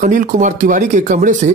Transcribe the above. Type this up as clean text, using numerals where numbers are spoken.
अनिल कुमार तिवारी के कमरे से।